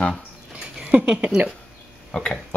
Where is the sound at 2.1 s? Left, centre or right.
Centre.